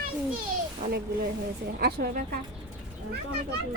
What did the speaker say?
অনেকগুলো হয়েছে। আসো এবার টমেটো।